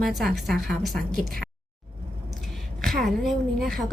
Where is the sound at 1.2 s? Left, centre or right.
Right.